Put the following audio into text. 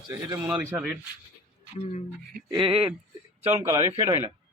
এটা Mona Lisa red, এ চরম colour, এ fade হয় না।